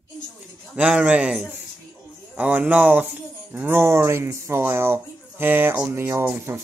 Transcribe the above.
There it is, our last roaring fire here on the Isles of